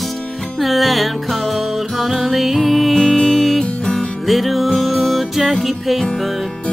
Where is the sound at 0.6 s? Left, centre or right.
Centre.